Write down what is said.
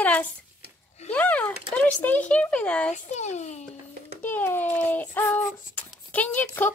Us. Yeah, better stay here with us. Yay. Yay. Oh, can you cook?